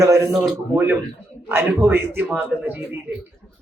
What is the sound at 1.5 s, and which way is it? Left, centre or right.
A man's voice, right.